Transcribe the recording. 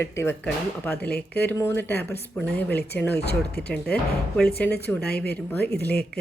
ചട്ടി വെക്കണം. അപ്പോൾ അതിലേക്ക് ഒരു 3 ടേബിൾ സ്പൂണ് വെളിച്ചെണ്ണ ഒഴിച്ച് കൊടുത്തിട്ടുണ്ട്. വെളിച്ചെണ്ണ ചൂടായി വരുമ്പോൾ ഇതിലേക്ക്